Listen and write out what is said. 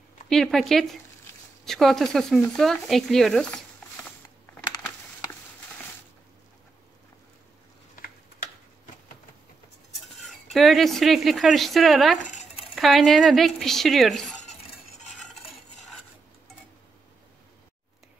Bir paket çikolata sosumuzu ekliyoruz. Böyle sürekli karıştırarak kaynayana dek pişiriyoruz.